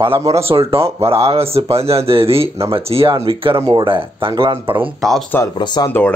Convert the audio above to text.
பல முறை சொல்லிட்டோம், வர ஆகஸ்ட் 15ஆம் தேதி நம்ம சியான் விக்ரமோட தங்கலான் படமும் டாப் ஸ்டார் பிரசாந்தோட.